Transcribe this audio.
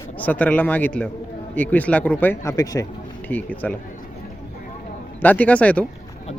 17ला मागितलं. 21 लाख रुपये अपेक्षा आहे. ठीक आहे, चला. दाती कसा आहे तो?